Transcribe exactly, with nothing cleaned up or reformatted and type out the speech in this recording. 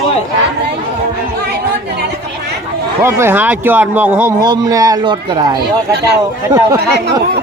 พอไปหาจอดมองห่มๆแน่รถก็ได้ เขาเจ้าเขาเจ้ามาให้